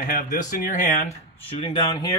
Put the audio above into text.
Have this in your hand, shooting down here.